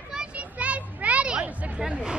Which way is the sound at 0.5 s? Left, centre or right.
Right.